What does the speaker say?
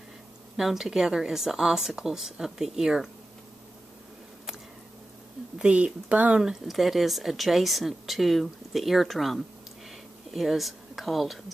known together as the ossicles of the ear. The bone that is adjacent to the eardrum is called